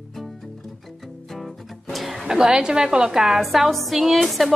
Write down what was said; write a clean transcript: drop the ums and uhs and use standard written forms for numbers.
Agora a gente vai colocar salsinha e cebolinha.